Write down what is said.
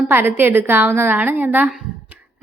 പരത്തിയെടുക്കാവുന്നതാണ്. ഞാൻ എന്താ